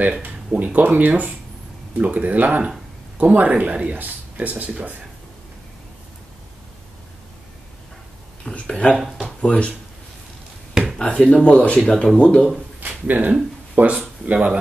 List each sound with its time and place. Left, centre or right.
0.0 s speech: right
3.9 s speech: right
8.5 s speech: left
11.0 s speech: left
11.7 s speech: centre
12.2 s speech: left
12.8 s a sound: right
13.8 s speech: right